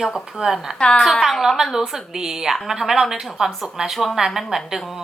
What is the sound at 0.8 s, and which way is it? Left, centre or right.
Speech, left.